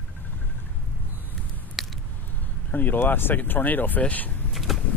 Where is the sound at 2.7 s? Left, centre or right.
Left.